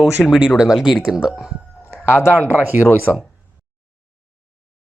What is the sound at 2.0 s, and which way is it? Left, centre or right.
Speech, left.